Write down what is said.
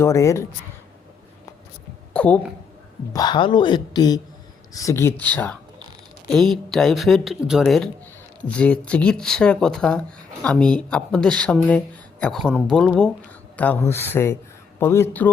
জ্বরের খুব ভালো একটি চিকিৎসা। এই টাইফয়েড জ্বরের যে চিকিৎসার কথা আমি আপনাদের সামনে এখন বলবো তা হচ্ছে পবিত্র।